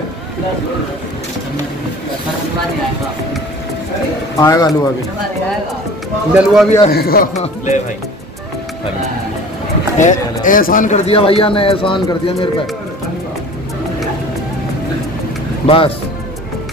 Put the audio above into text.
आएगा हलवा भी, हलवा भी आएगा। ले भाई, एहसान कर दिया भैया ने, एहसान कर दिया मेरे पे। बस।